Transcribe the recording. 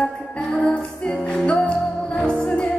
Этот стих, но у нас не.